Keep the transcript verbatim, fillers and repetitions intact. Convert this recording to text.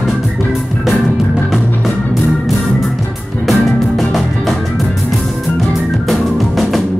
(no speech)